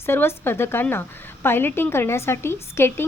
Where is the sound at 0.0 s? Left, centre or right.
Left.